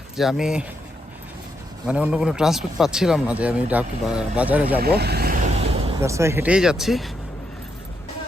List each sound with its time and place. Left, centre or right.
0.2 s speech: centre
1.9 s speech: centre
4.8 s vehicle: right
6.0 s speech: centre